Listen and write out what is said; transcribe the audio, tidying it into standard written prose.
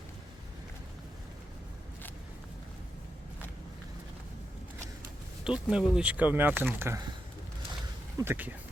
Тут невеличка вм'ятинка. Ну, такі.